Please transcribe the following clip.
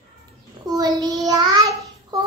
ফুলিয়াই।